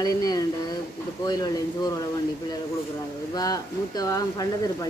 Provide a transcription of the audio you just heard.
என்ன இந்த கோயில் வள்ளியும் சோறோட வண்டி பிள்ளைகளை கொடுக்குறாங்க. இப்போ மூத்தவா பண்டத்திருப்பாள்.